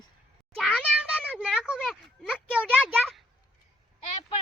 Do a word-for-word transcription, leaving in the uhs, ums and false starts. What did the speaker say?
જાને આવડે નાખો બે નક્કી જા જા. એ પણ.